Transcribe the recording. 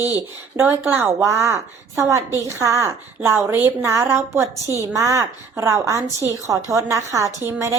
โดยกล่าวว่า สวัสดีค่ะ เรารีบนะเราปวดฉี่มาก เราอั้นฉี่ขอโทษนะคะที่ไม่ได้